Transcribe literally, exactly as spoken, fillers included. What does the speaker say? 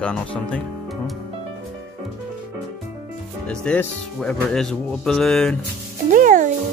Gun or something. Huh? There's this, whatever it is, a water balloon. Balloon.